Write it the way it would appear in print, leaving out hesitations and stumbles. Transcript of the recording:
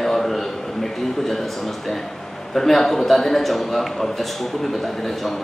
और मटेरियल को ज़्यादा समझते हैं। पर मैं आपको बता देना चाहूँगा और दर्शकों को भी बता देना चाहूँगा।